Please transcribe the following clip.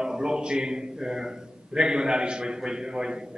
A blockchain regionális vagy